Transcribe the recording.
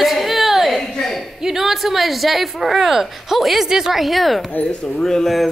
Chill. You doing too much, Jay, for real. Who is this right here? Hey, it's a real ass.